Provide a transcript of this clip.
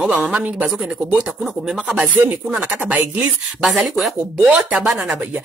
Bamama mingi bazokende kobota kuna, komemaka bazemi kuna na kati ya baéglise, bazali koya kobota bana.